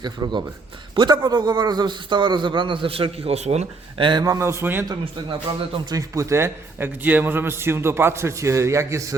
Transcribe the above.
Progowych. Płyta podłogowa została rozebrana ze wszelkich osłon. Mamy odsłoniętą już tak naprawdę tą część płyty, gdzie możemy się dopatrzeć, jak jest.